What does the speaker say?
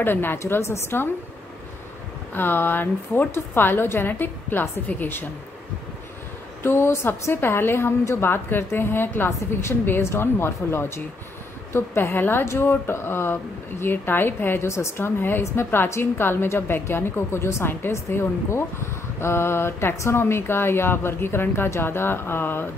Natural system and fourth phylogenetic classification. तो सबसे पहले हम जो बात करते हैं classification based on morphology. तो पहला जो ये टाइप है, जो सिस्टम है, इसमें प्राचीन काल में जब वैज्ञानिकों को, जो साइंटिस्ट थे, उनको टैक्सोनॉमी का या वर्गीकरण का ज़्यादा